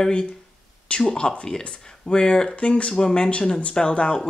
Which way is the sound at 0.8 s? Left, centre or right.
Left.